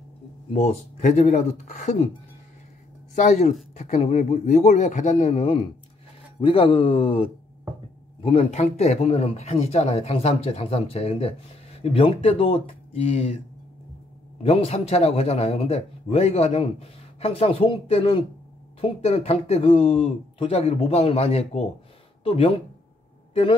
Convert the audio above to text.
뭐 대접이라도 큰 사이즈로 택했는데, 이걸 왜 가졌냐면 우리가 그 보면 당대 보면은 많이 있잖아요. 당삼채, 당삼채. 근데 명대도 이 명삼채라고 하잖아요. 근데 왜 이거 하냐면 항상 송때는 당대 그 도자기를 모방을 많이 했고, 또 명때는.